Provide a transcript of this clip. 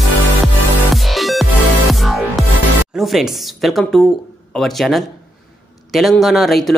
Hello friends, welcome to our channel. Telangana రైతుల